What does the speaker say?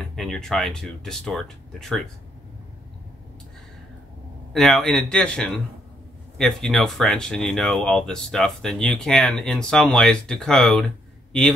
And you're trying to distort the truth. Now, in addition, if you know French and you know all this stuff, then you can, in some ways, decode even